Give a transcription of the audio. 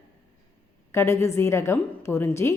கடுகு சீரகம் பொரிஞ்சி.